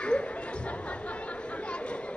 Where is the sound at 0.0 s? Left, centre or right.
Left.